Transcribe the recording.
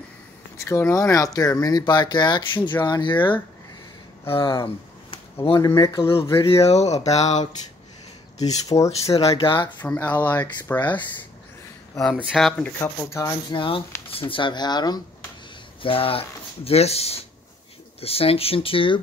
What's going on out there? Minibike Action, John here. I wanted to make a little video about these forks that I got from AliExpress. It's happened a couple times now since I've had them that the sanction tube.